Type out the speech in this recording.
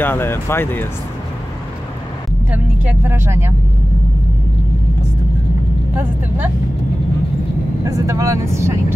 Ale fajny jest. Dominik, jak wrażenia? Pozytywne. Pozytywne? Zadowolony z szaliczka.